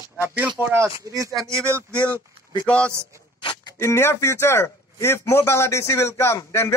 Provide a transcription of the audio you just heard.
bill for us. It is an evil bill because in near future, if more Bangladeshi will come, then